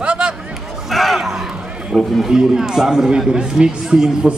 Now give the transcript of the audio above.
Auf dem 4 sehen wir wieder das Mixteam von